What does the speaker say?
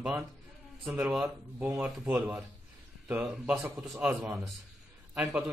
بنٛد، ژٔنٛدٕروار، بوموار تہٕ بۄدوار۔ تہٕ بہٕ ہسا کھوٚتُس آز وانَس۔ اَمہِ پَتہٕ۔